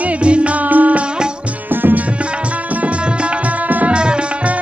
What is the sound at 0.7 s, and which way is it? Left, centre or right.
Music, right.